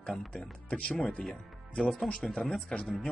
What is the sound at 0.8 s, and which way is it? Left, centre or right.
Speech, centre.